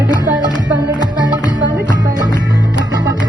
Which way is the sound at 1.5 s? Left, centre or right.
Centre.